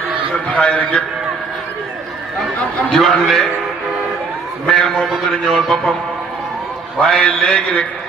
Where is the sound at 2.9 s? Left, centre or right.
Centre.